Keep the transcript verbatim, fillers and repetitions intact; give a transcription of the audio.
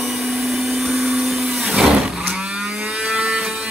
(no speech)